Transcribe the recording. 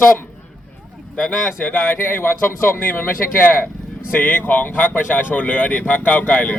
มๆแต่น่าเสียดายที่ไอ้วัดส้มๆนี่มันไม่ใช่แค่สีของพรรคประชาชนหรืออดีตพรรคก้าวไกลหรือ